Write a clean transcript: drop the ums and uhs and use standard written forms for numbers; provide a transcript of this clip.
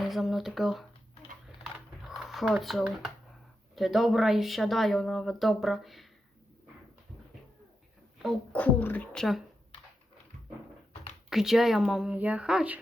Za mną tylko chodzą. Te dobra i wsiadają nawet, dobra. O kurcze. Gdzie ja mam jechać?